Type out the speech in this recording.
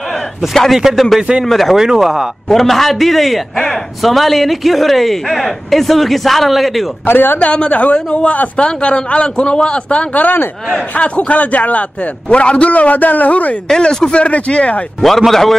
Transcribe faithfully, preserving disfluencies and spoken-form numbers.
Maskaxdii ka dambaysay in madaxweynuhu ahaa. War maxaa diidaya Soomaaliya ninkii xoreeyey in sawirkiisa calan laga dhigo? Aryaadhaha, madaxweynuhu waa astaan qaran, calankuna waa astaan qarane, maxaad ku kala jeclaateen? War Cabdullow, haddaan la hurayn in la isku feerdhejiyey ahay. War madaxweyne.